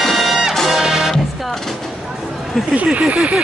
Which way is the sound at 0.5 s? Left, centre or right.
Centre.